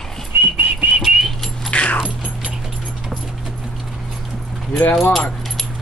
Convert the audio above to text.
Get that lock.